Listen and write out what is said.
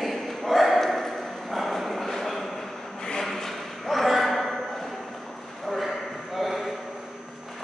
Over. Over. Over.